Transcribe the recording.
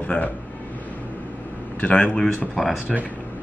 That. Did I lose the plastic?